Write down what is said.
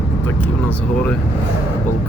Такі у нас гори.